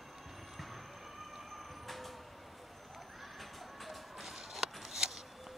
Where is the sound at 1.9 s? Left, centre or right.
Centre.